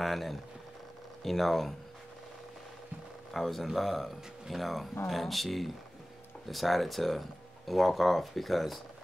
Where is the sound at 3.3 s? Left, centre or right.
Centre.